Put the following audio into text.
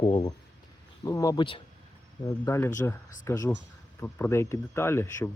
Колу. Ну, мабуть, далі вже скажу про деякі деталі, щоб